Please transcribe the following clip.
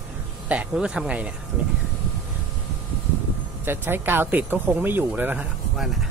แตกไม่รู้จะทำไงเนี่ยตรงนี้ จะใช้กาวติดก็คงไม่อยู่แล้วนะฮะผมว่านะ